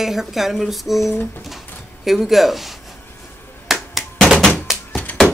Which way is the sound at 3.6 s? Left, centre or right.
Centre.